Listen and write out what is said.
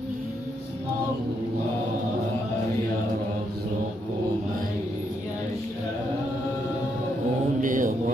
Allah yarzuqu man yasha'u.